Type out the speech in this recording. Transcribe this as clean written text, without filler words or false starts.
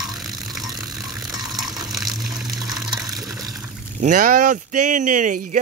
No, don't stand in it. You got.